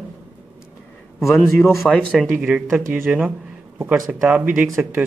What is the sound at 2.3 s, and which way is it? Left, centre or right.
Speech, centre.